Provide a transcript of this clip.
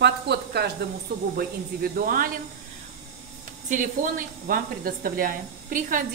Подход к каждому сугубо индивидуален. Телефоны вам предоставляем. Приходите.